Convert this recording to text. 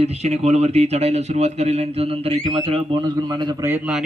दिशेने खोलवरती चढायला सुरुवात करेल आणि त्यानंतर इथे मात्र बोनस गुण मारण्याचा प्रयत्न आणि.